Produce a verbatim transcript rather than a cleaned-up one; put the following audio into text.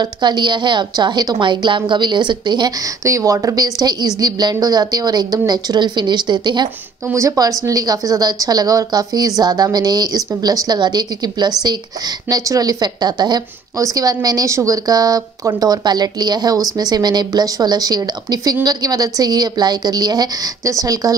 अर्थ का लिया है, आप चाहे तो माई ग्लैम का भी ले सकते हैं। तो ये वाटर बेस्ड है, ईजिली ब्लेंड हो जाते हैं और एकदम नेचुरल फिनिश देते हैं। तो मुझे पर्सनली काफ़ी ज़्यादा अच्छा लगा और काफ़ी ज़्यादा मैंने इसमें ब्लश लगा दिया क्योंकि ब्लश से एक नेचुरल इफेक्ट आता है। और उसके बाद मैंने शुगर का कॉन्टोर पैलेट लिया है, उसमें से मैंने ब्लश वाला शेड अपनी फिंगर की मदद से ही अप्लाई कर लिया है, जस्ट हल्का।